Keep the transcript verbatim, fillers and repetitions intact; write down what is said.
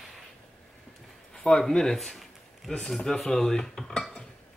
Five minutes. This is definitely